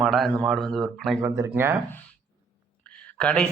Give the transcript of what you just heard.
மாடாக இந்த மாடு வந்து விற்பனைக்கு வந்திருக்குங்க. கடைசி.